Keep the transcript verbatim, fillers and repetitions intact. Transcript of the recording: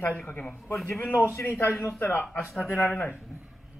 体重かけます。これ自分のお尻に体重乗せたら足立てられないですよね。